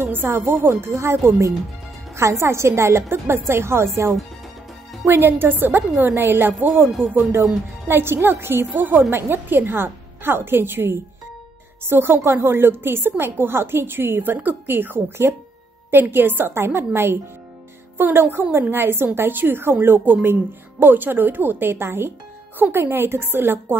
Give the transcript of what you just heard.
Dụng ra vũ hồn thứ hai của mình. Khán giả trên đài lập tức bật dậy hò reo. Nguyên nhân cho sự bất ngờ này là vũ hồn của Vương Đông lại chính là khí vũ hồn mạnh nhất thiên hạ, Hạo Thiên Chùy. Dù không còn hồn lực thì sức mạnh của Hạo Thiên Chùy vẫn cực kỳ khủng khiếp. Tên kia sợ tái mặt mày. Vương Đông không ngần ngại dùng cái chùy khổng lồ của mình bổ cho đối thủ tê tái. Khung cảnh này thực sự là quá.